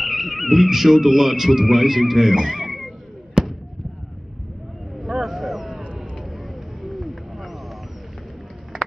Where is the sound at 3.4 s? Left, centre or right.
Centre.